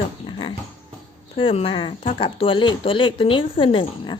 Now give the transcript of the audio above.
นะคะ เพิ่มมาเท่ากับตัวเลขตัวเลขตัวนี้ก็คือ1นะ